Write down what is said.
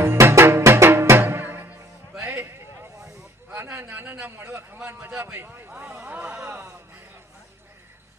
ભાઈ, આના નાના ના મળવા ખમાન મજા ભાઈ.